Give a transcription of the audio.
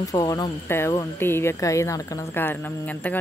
ഫോണും ടാബും TV ഒക്കെ ആയി നടക്കണ കാരണം ഇങ്ങനത്തെ.